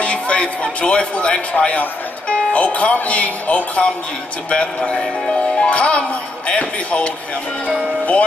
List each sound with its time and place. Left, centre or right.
0.0 s a man's voice: left